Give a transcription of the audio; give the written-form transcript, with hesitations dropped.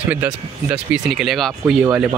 इसमें 10 पीस निकलेगा आपको ये वाले।